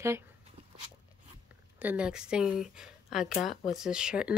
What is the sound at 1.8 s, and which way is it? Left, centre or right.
Speech, centre.